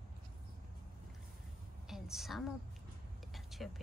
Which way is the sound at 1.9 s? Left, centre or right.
Centre.